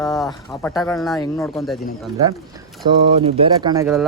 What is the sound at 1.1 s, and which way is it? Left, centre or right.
Speech, centre.